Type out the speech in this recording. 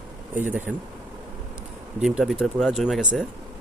এই যে দেখেন, ডিমটা ভিতরে পুরো জমে গেছে।